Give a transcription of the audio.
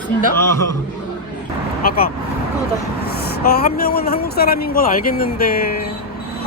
진짜? 아까 맞아. 아, 한 명은 한국 사람인 건 알겠는데.